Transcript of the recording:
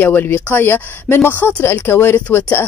والوقاية من مخاطر الكوارث والتأهب.